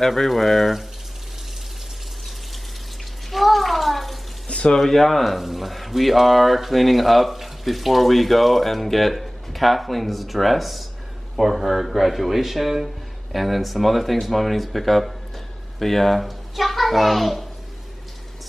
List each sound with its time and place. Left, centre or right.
0.0 s speech: centre
3.3 s bathtub: centre
4.5 s a sound: left
4.7 s a child's voice: centre